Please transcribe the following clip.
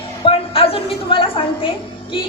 पण अजून मी तुम्हाला सांगते की.